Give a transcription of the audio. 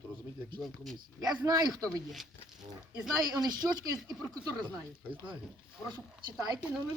Розумієте, як член комісії. Я знаю, хто ви є. І знаю, і Онищучка, і прокуратура знає. Хай знає. Прошу, читайте номер.